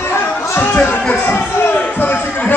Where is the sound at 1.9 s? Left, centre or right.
Left.